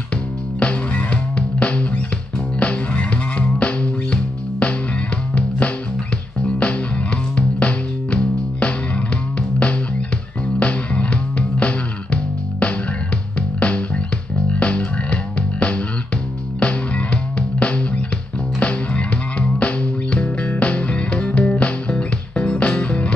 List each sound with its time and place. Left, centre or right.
0.6 s music: left
6.4 s music: left
16.5 s music: left